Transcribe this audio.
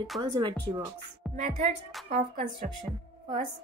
We call geometry box. Methods of construction. First,